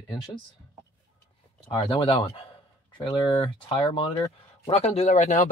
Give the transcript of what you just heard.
Inches. All right, done with that one. Trailer tire monitor. We're not going to do that right now.